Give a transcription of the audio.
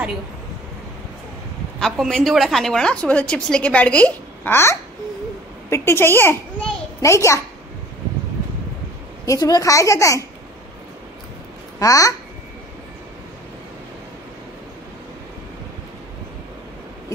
रही हूँ। आपको मेंदू वड़ा खाने बोला ना, सुबह से चिप्स लेके बैठ गई। हाँ, पिट्टी चाहिए? नहीं। नहीं क्या ये सुबह से खाया जाता है? हाँ।